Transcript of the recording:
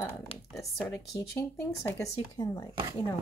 this sort of keychain thing. So I guess you can, like, you know,